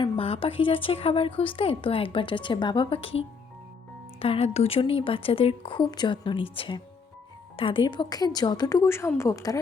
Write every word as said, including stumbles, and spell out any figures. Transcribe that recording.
মা পাখি যাচ্ছে খাবার খুঁজতে, তো একবার যাচ্ছে বাবা পাখি। তারা দুজনেই বাচ্চাদের খুব যত্ন নিচ্ছে। তাদের পক্ষে যতটুকু সম্ভব তারা।